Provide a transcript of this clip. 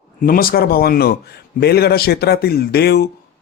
नमस्कार भावांनो, बैलगाडा क्षेत्रातील देव.